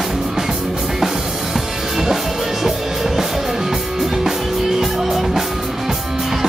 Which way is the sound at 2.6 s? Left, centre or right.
Centre.